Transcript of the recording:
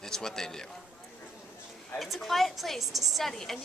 It's what they do. It's a quiet place to study and